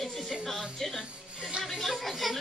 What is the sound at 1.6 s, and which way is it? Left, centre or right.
Speech, centre.